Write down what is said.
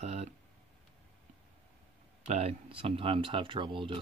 I sometimes have trouble just